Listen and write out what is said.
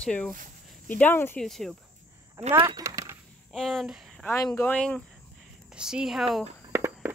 To be done with YouTube. I'm not, and I'm going to see how.